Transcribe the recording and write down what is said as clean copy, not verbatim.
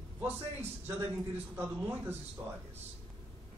Vocês já devem ter escutado muitas histórias.